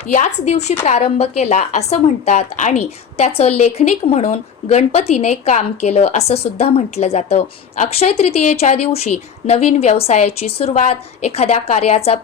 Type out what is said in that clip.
याच दिवशी प्रारंभ केला असं म्हणतात आणि त्याचं लेखनिक म्हणून गणपतीने काम केलं असं सुद्धा म्हटलं जातं. अक्षय तृतीयेच्या दिवशी नवीन व्यवसायाची सुरुवात, एखाद्या कार्याचा